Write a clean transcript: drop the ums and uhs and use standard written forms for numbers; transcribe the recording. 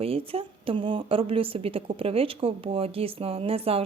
Тому роблю собі таку привичку, бо дійсно не завжди.